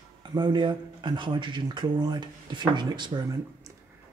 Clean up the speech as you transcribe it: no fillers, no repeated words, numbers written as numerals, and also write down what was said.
Ammonia and hydrogen chloride diffusion experiment.